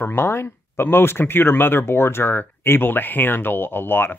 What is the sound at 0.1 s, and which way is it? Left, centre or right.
Speech, left.